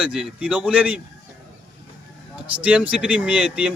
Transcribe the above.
যে তৃণমূলেরই টিএমসিপির মেয়ে।